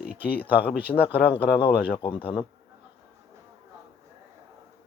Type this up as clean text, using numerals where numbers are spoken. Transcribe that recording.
İki takım içinde kıran kırana olacak komutanım.